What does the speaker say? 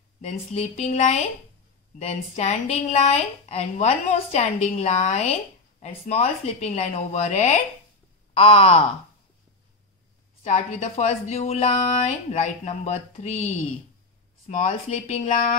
Then sleeping line, then standing line and one more standing line and small sleeping line over it. A. Start with the first blue line, write number 3. Small sleeping line.